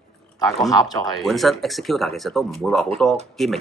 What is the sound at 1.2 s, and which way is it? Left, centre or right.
Speech, centre.